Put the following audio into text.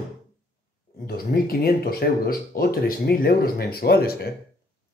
2.500 euros o 3.000 euros mensuales, ¿eh?